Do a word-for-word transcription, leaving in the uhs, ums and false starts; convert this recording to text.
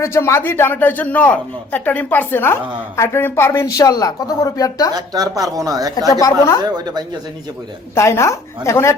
হচ্ছে মাদি, ডানাটা হচ্ছে নর। নর। একটা ডিম পারছে না? হ্যাঁ। একটা ডিম পারবে ইনশাল্লাহ। কত বড় পেয়ারটা? একটা আর পারবো না, একটা আগে একটা পারবো না? পারছে, ওইটা ভাঙ গেছে নিচে পড়ে। তাই না? এখন।